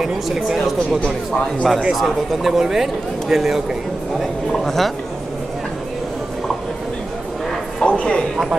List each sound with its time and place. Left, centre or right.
0.0 s speech: centre
1.0 s speech: left
1.9 s speech: centre
4.5 s a woman's voice: centre
7.8 s a sound: left